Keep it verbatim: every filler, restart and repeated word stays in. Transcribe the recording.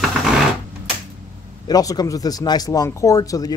It also comes with this nice long cord so that you